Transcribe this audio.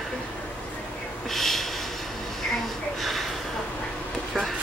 Така.